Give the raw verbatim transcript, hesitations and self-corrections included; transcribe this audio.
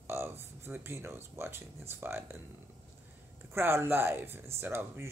of Filipinos watching his fight and the crowd live instead of.